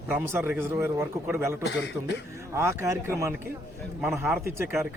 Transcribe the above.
Brahmasagar reservoir వరకు కూడా వెళ్ళటం జరుగుతుంది. ఆ కార్యక్రమానికి మనం హారతి ఇచ్చే కార్యక్రమం.